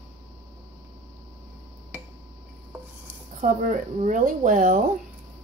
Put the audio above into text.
Cover it really well.